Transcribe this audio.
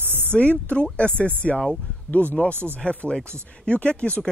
Centro essencial dos nossos reflexos. E o que é que isso quer